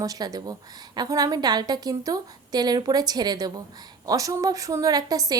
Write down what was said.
মশলা দেবো। এখন আমি ডালটা কিন্তু তেলের উপরে ছেড়ে দেবো। অসম্ভব সুন্দর একটা।